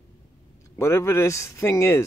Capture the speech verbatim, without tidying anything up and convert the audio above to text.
Whatever this thing is.